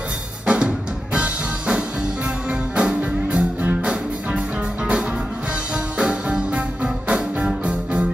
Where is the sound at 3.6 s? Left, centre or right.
Right.